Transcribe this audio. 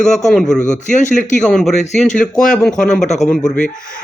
Common পড়বে। তো সৃজনশীলের কি কমন পড়ে? সৃজনশীলের ক এবং খ নাম্বারটা কমন পড়বে।